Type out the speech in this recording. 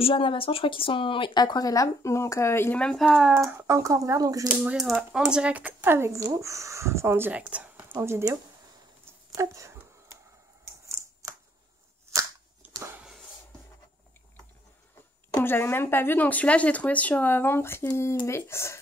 Johanna Basford, je crois qu'ils sont, oui, aquarellables. Donc il est même pas encore ouvert, donc je vais l'ouvrir en direct avec vous. Enfin en direct, en vidéo. Hop. Donc j'avais même pas vu, donc celui-là je l'ai trouvé sur vente privée.